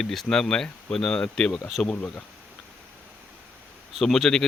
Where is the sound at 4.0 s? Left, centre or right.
Centre.